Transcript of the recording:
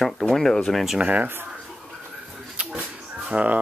Shrunk the windows an inch and a half.